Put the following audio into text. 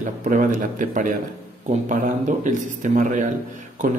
La prueba de la T pareada, comparando el sistema real con